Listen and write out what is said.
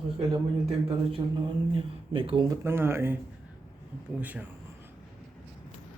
Kailangan yung temperature ng ano niya. May kumot na nga eh. Ano po siya.